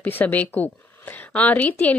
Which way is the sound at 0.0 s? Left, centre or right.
Left.